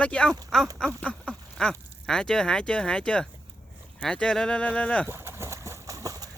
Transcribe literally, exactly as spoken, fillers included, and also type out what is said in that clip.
ลักกี้เอาเอาเอาเอาเอาเอาหาเจอหาเจอหาเจอ หาเจอเร็วเร็วเร็วเร็วเร็ว